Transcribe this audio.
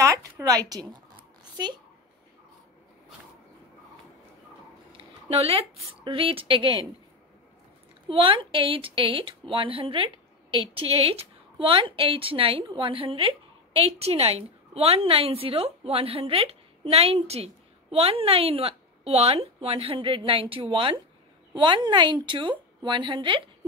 Start writing. See? Now let's read again. 188, 188, 189, 189, 190, 190, 191, 191, 192, 100.